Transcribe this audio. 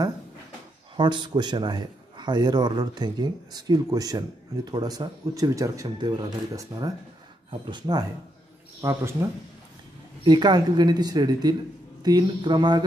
Hots question आहे, higher order thinking skill question, म्हणजे थोडासा उच्च विचार क्षमतेवर आधारित असणारा हा प्रश्न आहे. हा प्रश्न, एका अंकगणिती श्रेणीतील तीन क्रमागत.